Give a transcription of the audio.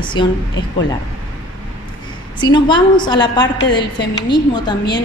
Escolar. Si nos vamos a la parte del feminismo también.